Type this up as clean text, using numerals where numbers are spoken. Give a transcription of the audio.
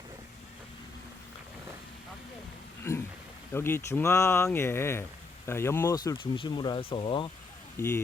여기 중앙에 연못을 중심으로 해서 이